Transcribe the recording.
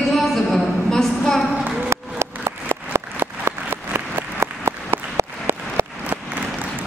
Глазова, Москва.